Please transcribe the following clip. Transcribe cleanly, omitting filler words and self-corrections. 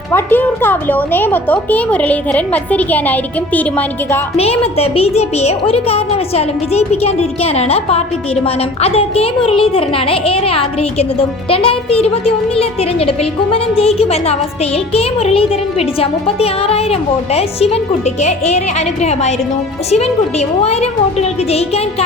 വട്ടിയൂർക്കാവിലോ നേമത്തോ K Muraleedharan മത്സരിക്കാനായിരിക്കും തീരുമാനിക്കുക. നേമത്ത് ബിജെപിയെ ഒരു കാരണവശാലും വിജയിപ്പിക്കാതിരിക്കാനാണ് പാർട്ടി തീരുമാനം. അത് കെ മുരളീധരനാണ് ഏറെ ആഗ്രഹിക്കുന്നതും. 2021-ലെ തിരഞ്ഞെടുപ്പിൽ കുമ്മനം ജയിക്കുമെന്ന അവസ്ഥയിൽ കെ മുരളീധരൻ പിടിച്ച 36,000 വോട്ട് ശിവൻകുട്ടിക്ക് ഏറെ അനുഗ്രഹമായിരുന്നു. ശിവൻകുട്ടി 3000 വോട്ടുകൾക്ക് ജയിക്കാൻ